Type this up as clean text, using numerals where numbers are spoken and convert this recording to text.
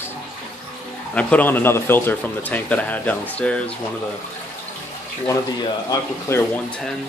And I put on another filter from the tank that I had downstairs, one of the AquaClear 110s.